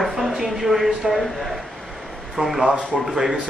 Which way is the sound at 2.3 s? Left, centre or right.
Centre.